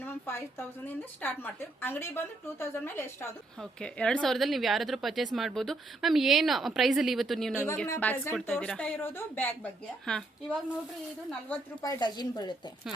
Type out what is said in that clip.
Minimum 5000 ಇಂದ start ಮಾಡ್ತೀವಿ. ಅಂಗಡಿ ಬಂದು 2000 ಮೇಲೆ ಎಷ್ಟಾದ್ರು. ಓಕೆ, 2000ದಲ್ಲಿ ನೀವು ಯಾರಾದರೂ ಪರ್ಚೇಸ್ ಮಾಡ್ಬೋದು. ಮ್ಯಾಮ್, ಏನು ಪ್ರೈಸಲ್ಲಿ ಇವತ್ತು ನೀವು ನಮಗೆ ಬ್ಯಾಗ್ಸ್ ಕೊಡ್ತಾ ಇದ್ದೀರಾ? ತೋರಿಸ್ತಾ ಇರೋದು ಬ್ಯಾಗ್ ಬಗ್ಗೆ. ಇವಾಗ ನೋಡ್ರಿ, ಇದು 40 ರೂಪಾಯಿ ಡಜನ್ ಬೀಳುತ್ತೆ.